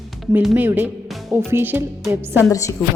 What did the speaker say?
മിൽമയുടെ official website സന്ദർശിക്കുക.